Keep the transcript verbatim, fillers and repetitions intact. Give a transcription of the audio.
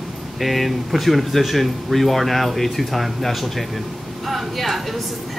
And put you in a position where you are now a two-time national champion. Um, yeah, it was just